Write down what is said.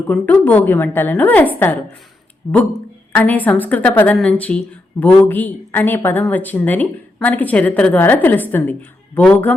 కోరుకుంటూ భోగి మంటలను వేస్తారు. భుగ్ అనే సంస్కృత పదం నుంచి భోగి అనే పదం వచ్చిందని మనకి చరిత్ర ద్వారా తెలుస్తుంది. భోగం.